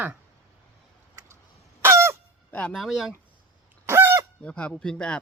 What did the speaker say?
ไปอาบน้ำหรือยัง เดี๋ยวพาปูพิงไปอาบ